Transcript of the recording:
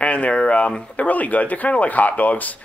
And they're really good. They're kind of like hot dogs.